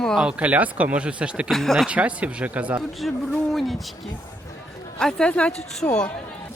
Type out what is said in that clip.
А коляску, може, все ж таки на часі вже казати? Тут же брунічки. А це значить що?